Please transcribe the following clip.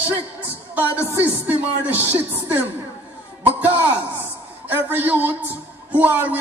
Tricked by the system or the shit system. Because every youth who always